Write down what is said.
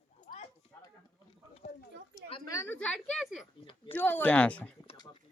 આમળાનું ઝાડ ક્યાં છે? જો. ક્યાં છે?